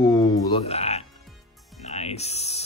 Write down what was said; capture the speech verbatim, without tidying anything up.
Ooh, look at that. Nice.